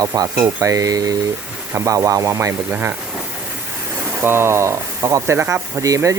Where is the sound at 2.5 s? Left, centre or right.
Right.